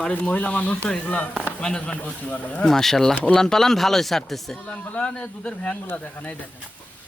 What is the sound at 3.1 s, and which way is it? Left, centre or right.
Speech, left.